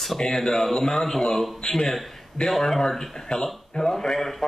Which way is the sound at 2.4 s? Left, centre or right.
Left.